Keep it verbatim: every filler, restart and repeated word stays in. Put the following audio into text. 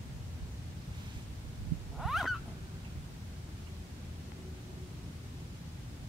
(no speech)